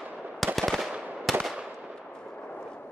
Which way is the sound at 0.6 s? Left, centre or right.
Centre.